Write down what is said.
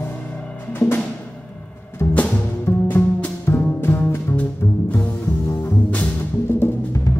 (no speech)